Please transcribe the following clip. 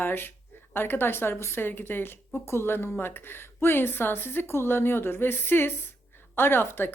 Arkadaşlar, bu sevgi değil, bu kullanılmak. Bu insan sizi kullanıyordur ve siz Araf'ta.